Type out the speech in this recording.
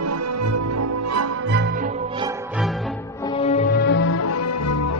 (no speech)